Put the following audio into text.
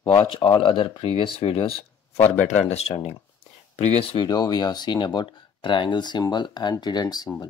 Watch all other previous videos for better understanding. Previous video we have seen about triangle symbol and trident symbol.